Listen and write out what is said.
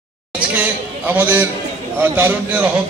আজকে আমাদের তারুণ্যের অহংকার।